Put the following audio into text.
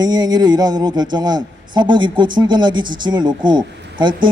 쟁의행위를 일환으로 결정한 사복 입고 출근하기 지침을 놓고 갈등.